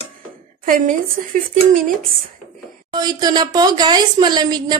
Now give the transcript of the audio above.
5 minutes, 15 minutes. So, ito na po guys, malamig na.